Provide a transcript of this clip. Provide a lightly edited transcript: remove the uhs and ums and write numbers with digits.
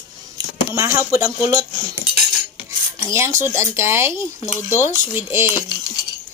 Umahaw pud ang kulot. Ang iyang sudan kay noodles with egg.